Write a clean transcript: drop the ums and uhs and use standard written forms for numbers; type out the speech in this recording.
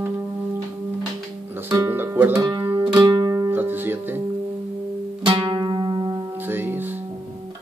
La segunda cuerda, traste 7, 6.